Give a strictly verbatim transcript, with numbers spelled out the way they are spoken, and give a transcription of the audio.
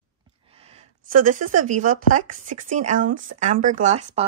So this is a Vivaplex sixteen ounce amber glass bottle.